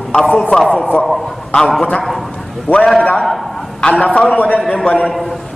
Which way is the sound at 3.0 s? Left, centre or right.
Left.